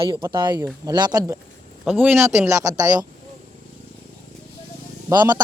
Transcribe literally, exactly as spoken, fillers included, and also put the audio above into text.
Pa tayo. Malakad ba? Pag uwi natin, lakad tayo. Baka mata.